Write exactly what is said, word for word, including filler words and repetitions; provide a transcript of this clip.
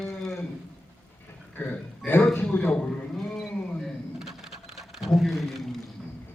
그 내러티브적으로는 포교인.